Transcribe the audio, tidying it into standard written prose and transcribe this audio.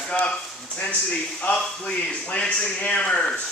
Up, intensity up, please. Lansing Hammers.